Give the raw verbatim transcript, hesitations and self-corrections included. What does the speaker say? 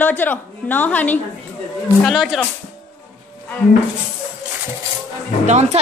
Calogero. No, honey. Calogero. Don't touch.